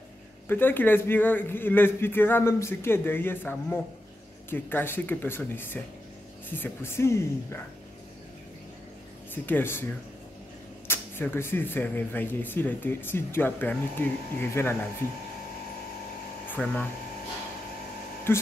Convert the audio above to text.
Peut-être qu'il expliquera même ce qui est derrière sa mort, qui est caché, que personne ne sait. Si c'est possible. Ce qui est sûr, c'est que s'il s'est réveillé, si Dieu a permis qu'il revienne à la vie, vraiment, tout